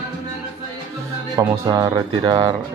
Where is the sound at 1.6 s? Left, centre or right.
Centre.